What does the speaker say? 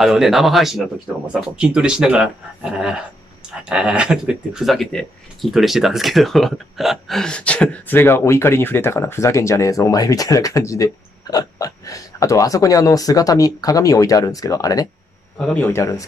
生配信の時とかもさ、こう筋トレしながら、あー、あーとか言ってふざけて筋トレしてたんですけど、それがお怒りに触れたかな。ふざけんじゃねえぞ、お前みたいな感じで。あと、あそこに姿見、鏡置いてあるんですけど、あれね。鏡置いてあるんです。